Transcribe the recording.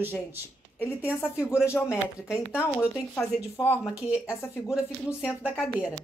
Gente, ele tem essa figura geométrica, então eu tenho que fazer de forma que essa figura fique no centro da cadeira.